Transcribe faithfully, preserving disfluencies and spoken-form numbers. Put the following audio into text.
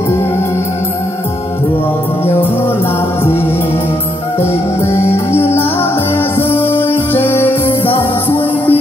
Thương nhớ làm gì, tình mình như lá me rơi trên dòng suối.